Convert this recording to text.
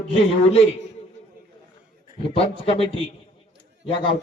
जी येवले ही पंच कमिटी या गाव.